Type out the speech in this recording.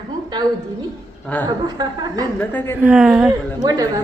હું તાઉજીની. હા, બેન નતા કે હા. મોટા.